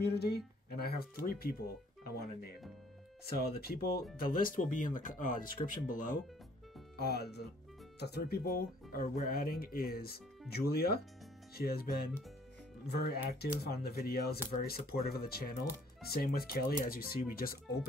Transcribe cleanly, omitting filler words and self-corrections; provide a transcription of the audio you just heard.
Community, and I have three people I want to name. So the list will be in the description below. The three people we're adding is Julia. She has been very active on the videos and very supportive of the channel. Same with Kelly. As you see, we just opened.